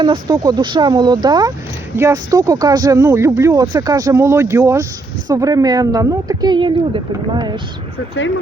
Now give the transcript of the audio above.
Настільки душа молода, я стільки, каже, ну, люблю, оце, каже, молодіж современна. Ну, такі є люди, розумієш. Це цей.